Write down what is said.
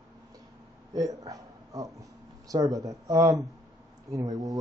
Oh, sorry about that. Anyway, we'll.